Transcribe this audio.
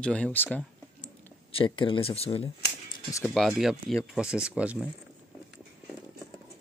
जो है उसका चेक कर ले सबसे पहले, उसके बाद ही आप ये प्रोसेस को आजमाएं।